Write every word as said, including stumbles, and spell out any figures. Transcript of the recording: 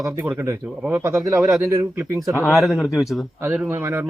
പത്രത്തിൽ കൊടുക്കേണ്ടി വെച്ചു. അപ്പോൾ പത്രത്തിൽ അവർ അതിന്റെ ഒരു ക്ലിപ്പിംഗ്സ് ആരാ നിങ്ങളടുത്ത് ചോദിച്ചത്? അതൊരു മനോരമ.